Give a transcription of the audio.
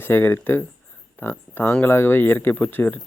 சேகரித்து தாங்களாகவே இயற்கை பூச்சி.